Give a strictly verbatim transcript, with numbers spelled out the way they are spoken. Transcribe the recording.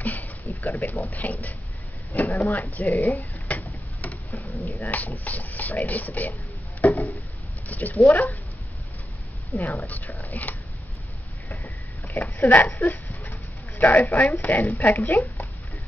You've got a bit more paint. What I might do, I'll do that, is just spray this a bit. It's just water. Now let's try. Okay, so that's the styrofoam standard packaging.